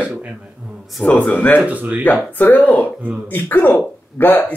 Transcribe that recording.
生懸命。うん。そうですよね。ちょっとそれいや、それを行くのが。